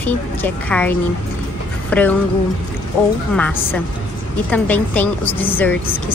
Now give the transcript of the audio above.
Que é carne, frango ou massa. E também tem os desserts, que